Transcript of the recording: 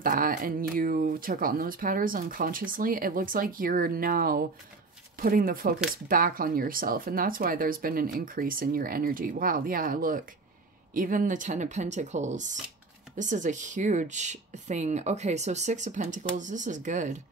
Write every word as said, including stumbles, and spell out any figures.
That and you took on those patterns unconsciously, it looks like you're now putting the focus back on yourself. And that's why there's been an increase in your energy. Wow, yeah, look, even the Ten of Pentacles. This is a huge thing. Okay, so Six of Pentacles, this is good.